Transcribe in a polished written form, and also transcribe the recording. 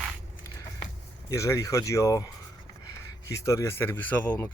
Jeżeli chodzi o historię serwisową, no.